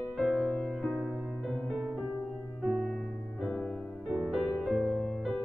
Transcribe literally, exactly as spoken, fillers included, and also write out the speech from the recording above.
(no speech)